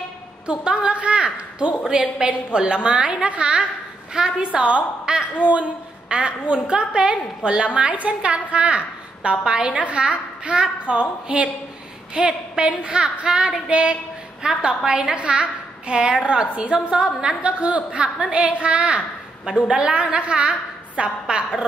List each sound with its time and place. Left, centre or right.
0.5 s a woman's voice: right
4.1 s a woman's voice: right
4.5 s a woman's voice: right